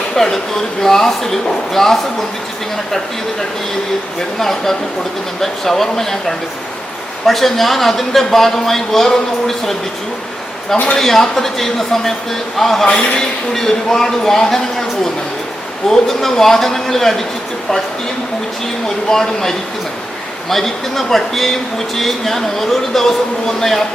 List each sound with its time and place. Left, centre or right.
0.2 s speech: centre
4.4 s speech: centre
10.9 s speech: centre
12.9 s a man's voice: left
13.5 s speech: centre
19.1 s speech: centre